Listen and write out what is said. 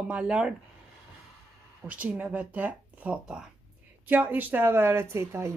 Ma larg ushqimeve të thata. Kjo ishte edhe receta ime.